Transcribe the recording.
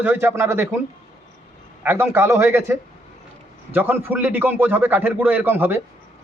হয়েছে আপনারা দেখুন, একদম কালো হয়ে গেছে। যখন ফুললি ডিকম্পোজ হবে কাঠের গুঁড়ো এরকম হবে।